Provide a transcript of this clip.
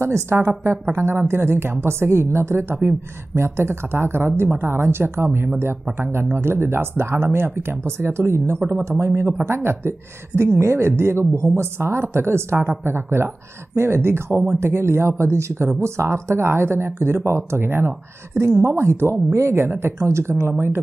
Startup එකක් පටන් අරන් තියෙනවා. ඉතින් කැම්පස් එකේ ඉන්න අතරෙත් අපි මෙයත් එක්ක කතා කරද්දි මට ආරංචියක් ආවා මෙහෙම දෙයක් පටන් ගන්නවා කියලා. 2019 අපි කැම්පස් එක ඇතුලේ ඉන්නකොටම තමයි මේක පටන් ගත්තේ. ඉතින් මේ වෙද්දි ඒක බොහොම සාර්ථක ස්ටාර්ට්අප් එකක් වෙලා මේ වෙද්දි ගවර්න්මන්ට් එකේ ලියාපදිංචි කරපු සාර්ථක ආයතනයක් විදිහට පවත්වාගෙන යනවා. ඉතින් මම හිතුවා මේ ගැන ටෙක්නොලොජි කරන ළමයින්ට.